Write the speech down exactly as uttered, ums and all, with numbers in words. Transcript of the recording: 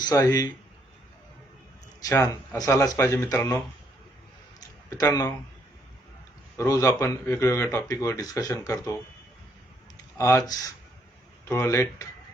उत्साही, छान असायलाच पाहिजे मित्रांनो. मित्रांनो, रोज आपण वेगवेगळ्या टॉपिकवर डिस्कशन करतो. आज थोडं लेट.